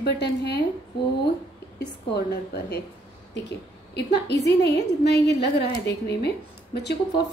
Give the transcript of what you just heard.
Button है वो इस कॉर्नर पर है। देखिए इतना इजी नहीं है जितना ये लग रहा है देखने में। बच्चे को।